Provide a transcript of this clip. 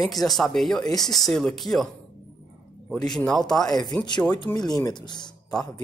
Quem quiser saber aí, ó, esse selo aqui, ó, original, tá? É 28 milímetros, tá?